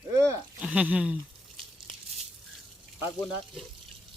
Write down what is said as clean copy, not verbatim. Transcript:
เออ พักบุญนะ